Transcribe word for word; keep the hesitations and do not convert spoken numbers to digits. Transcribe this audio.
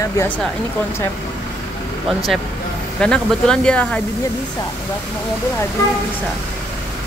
Biasa, ini konsep konsep karena kebetulan dia high beamnya bisa, nggak semua mobil high beamnya bisa.